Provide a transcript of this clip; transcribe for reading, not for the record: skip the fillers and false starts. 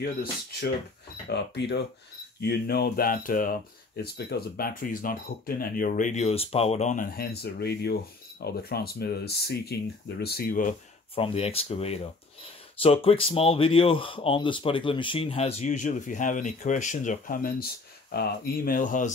Hear this chirp, Peter, you know that it's because the battery is not hooked in and your radio is powered on, and hence the radio or the transmitter is seeking the receiver from the excavator. So a quick small video on this particular machine. As usual, if you have any questions or comments, email us.